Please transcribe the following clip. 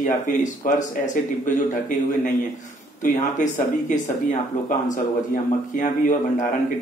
या फिर स्पर्श ऐसे डिब्बे जो ढके हुए नहीं है। तो यहाँ पे सभी के सभी आप लोग का आंसर होगा। जी हाँ, मक्खियां भी और भंडारण के।